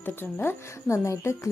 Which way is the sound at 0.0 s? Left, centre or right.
Left.